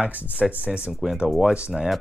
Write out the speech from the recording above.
De 750 watts na época.